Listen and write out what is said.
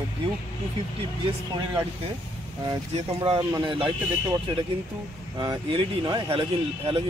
Duke 250 BS4-এর গাড়িতে যে তোমরা মানে লাইটটা দেখতে পাচ্ছ, এটা কিন্তু এলইডি নয়, হ্যালোজিন।